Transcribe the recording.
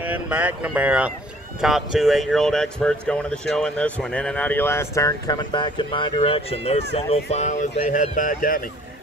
And McNamara. Top 2 8-year-old experts going to the show in this one. In and out of your last turn, coming back in my direction. They're single file as they head back at me.